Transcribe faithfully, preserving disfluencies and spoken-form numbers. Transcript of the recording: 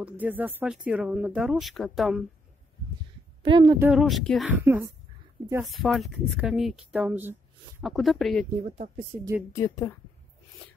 Вот где заасфальтирована дорожка, там прямо на дорожке, где асфальт и скамейки там же. А куда приятнее вот так посидеть где-то.